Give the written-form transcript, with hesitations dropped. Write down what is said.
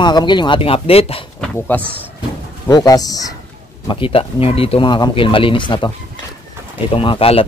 Mga kamukil, yung ating update. Bukas makita nyo dito mga kamukil, malinis na to. Itong mga kalat.